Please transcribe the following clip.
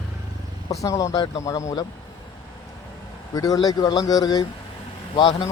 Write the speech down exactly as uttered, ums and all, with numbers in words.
പ്രശ്നങ്ങളുണ്ടായിട്ടുണ്ട്. മഴ മൂലം വീടുകളിലേക്ക് വെള്ളം കയറുകയും വാഹനങ്ങൾ.